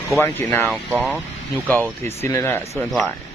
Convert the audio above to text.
Cô bác anh chị nào có nhu cầu thì xin liên hệ số điện thoại.